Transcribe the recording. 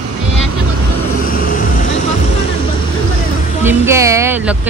ನಿಮಗೆ.